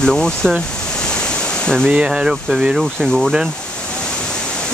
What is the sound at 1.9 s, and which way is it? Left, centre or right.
Speech, centre.